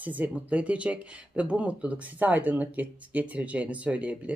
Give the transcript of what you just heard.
Sizi mutlu edecek ve bu mutluluk size aydınlık getireceğini söyleyebilirim.